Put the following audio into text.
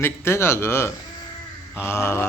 निघते का ग? हा.